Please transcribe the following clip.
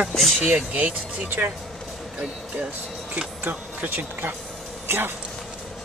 Is she a gay teacher? I guess. Okay, go, Christian, go. Get off.